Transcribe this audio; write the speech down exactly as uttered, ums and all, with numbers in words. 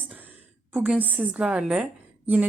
Bugün sizlerle yine